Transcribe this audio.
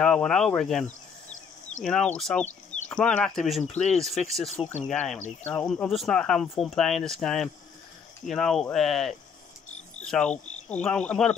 Over and over again. You know, so come on, Activision, please fix this fucking game. Like, you know, I'm just not having fun playing this game. You know, so I'm going to